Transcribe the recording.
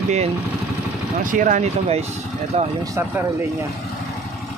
Sabihin, ang sira nito guys, ito, yung starter relay niya.